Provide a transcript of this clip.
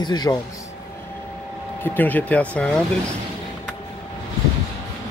Jogos. Aqui tem um GTA San Andreas.